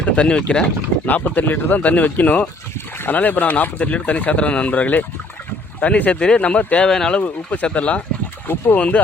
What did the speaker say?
தண்ணி வைக்கிறேன். 48 லிட்டர் தான் தண்ணி வைக்கணும். அதனால் இப்போ நான் 48 லிட்டர் தண்ணி சேர்த்துறேன் நண்பர்களே. தண்ணி சேர்த்துட்டு நம்ம தேவையான அளவு உப்பு சேர்த்துடலாம். உப்பு வந்து.